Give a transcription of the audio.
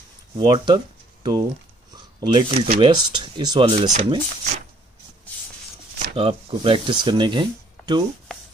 Water too little to waste, इस वाले lesson में आपको प्रैक्टिस करने के हैं। टू।